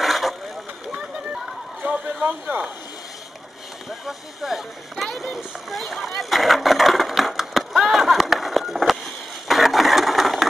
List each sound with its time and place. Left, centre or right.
0.0 s vehicle: centre
0.9 s a sound: centre
4.0 s speech: centre
5.0 s vehicle: centre